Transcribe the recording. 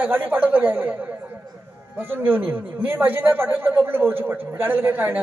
गाडी पाठवतो घ्यायला, बसून घेऊन ये. मी माझी नाही पाठवत तर बबलू भाऊची पाठवून. गाडीला काही काय नाही.